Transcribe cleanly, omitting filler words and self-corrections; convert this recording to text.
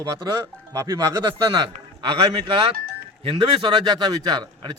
मात्र माफी मागत असताना आगामी काळात हिंदवी स्वराज्याचा विचार आणि.